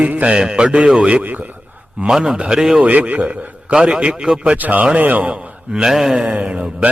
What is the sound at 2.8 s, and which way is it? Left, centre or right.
Speech, right.